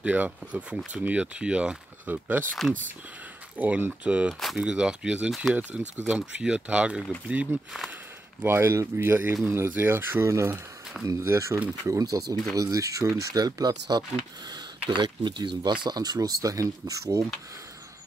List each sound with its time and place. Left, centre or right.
0.0 s speech: right
3.5 s speech: right
8.4 s speech: right
11.8 s speech: right
14.5 s speech: right